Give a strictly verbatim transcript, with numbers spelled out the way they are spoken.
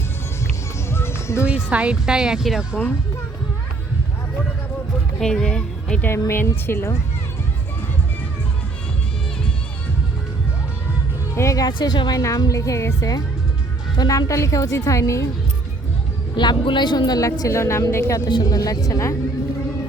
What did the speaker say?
দুই সাইডটাই একই রকম। এই যে এটা মেন ছিল। এ গাছে সবাই নাম লিখে গেছে, তো নামটা লেখা উচিত হয়নি। লাভগুলোই সুন্দর লাগছিল, নাম দেখে অত সুন্দর লাগছে না।